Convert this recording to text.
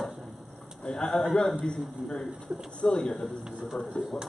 I realize I'm being very silly here, but there's a purpose here.